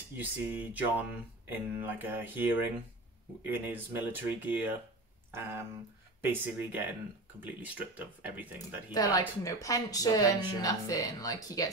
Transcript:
You see John in like a hearing in his military gear, basically getting completely stripped of everything that he had. They're like, no pension, nothing. Like, he gets